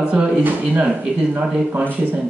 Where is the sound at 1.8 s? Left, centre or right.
Right.